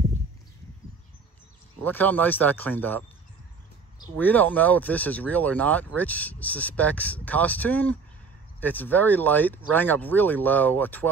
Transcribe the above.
Look how nice that cleaned up. We don't know if this is real or not. Rich suspects costume. It's very light, rang up really low, a 12.